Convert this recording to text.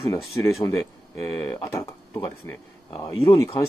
ふうなシチュエーションで、当たるかとかですね、色に関し